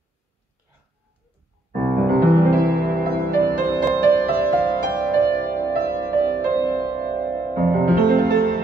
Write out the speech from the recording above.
(no speech)